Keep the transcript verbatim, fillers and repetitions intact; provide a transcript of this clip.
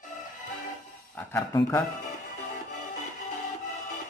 A kartonka.